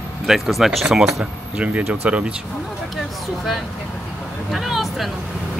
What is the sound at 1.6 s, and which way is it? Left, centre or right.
Speech, right.